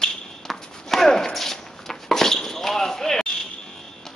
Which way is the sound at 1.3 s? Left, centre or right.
Centre.